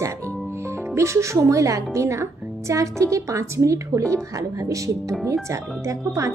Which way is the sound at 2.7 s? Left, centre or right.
Right.